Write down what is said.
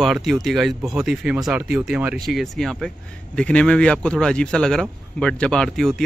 आरती होती है गाइस, बहुत ही फेमस आरती होती है हमारे ऋषिकेश की। यहाँ पे दिखने में भी आपको थोड़ा अजीब सा लग रहा हो, बट जब आरती होती है।